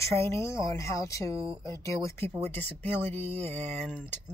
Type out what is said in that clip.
Training on how to deal with people with disability and